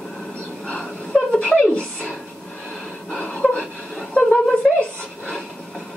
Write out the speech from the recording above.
The police? When was this?